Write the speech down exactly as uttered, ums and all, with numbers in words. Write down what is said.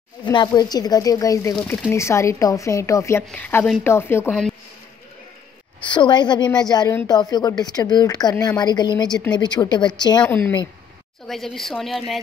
मैं आपको एक चीज़ दिखाती हूँ गाइस, देखो कितनी सारी टॉफ़ियाँ ही टॉफ़ियाँ। अब इन टॉफ़ियों को हम सो गाइस अभी मैं जा रही हूँ इन टॉफ़ियों को डिस्ट्रीब्यूट करने हमारी गली में जितने भी छोटे बच्चे हैं उनमें। सो गाइस अभी सोनी और मैं।